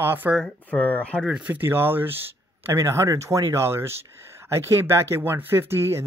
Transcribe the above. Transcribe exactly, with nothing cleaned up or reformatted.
Offer for a hundred fifty dollars. I mean, a hundred twenty dollars. I came back at one fifty, and